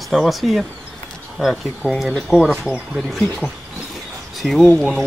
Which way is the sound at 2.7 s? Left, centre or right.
Centre.